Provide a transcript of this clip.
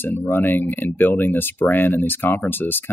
And running and building this brand and these conferences.